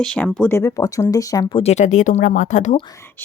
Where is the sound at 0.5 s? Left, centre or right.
Left.